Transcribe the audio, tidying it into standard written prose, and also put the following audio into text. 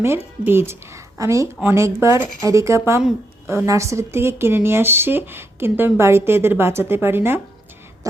বীজ। আমি অনেকবার অ্যারিকা পাম নার্সারির থেকে কিনে নিয়ে আসছি, কিন্তু আমি বাড়িতে এদের বাঁচাতে পারি না।